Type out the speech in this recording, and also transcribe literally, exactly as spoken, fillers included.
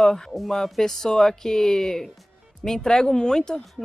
Uma pessoa que me entrego muito.